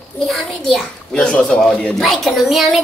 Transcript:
Me ame dea. Woyɛ sure sɛ waa ɔde adi? Bike no me ame.